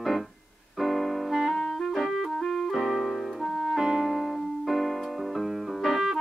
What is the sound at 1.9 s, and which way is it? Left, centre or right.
Music, centre.